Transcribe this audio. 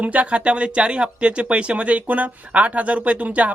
तुमच्या खात्यामध्ये चारही हप्त्याचे पैसे म्हणजे एकूण 8,000 रुपये तुमच्या.